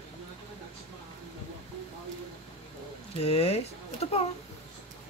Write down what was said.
Okay. Ito pa, oh.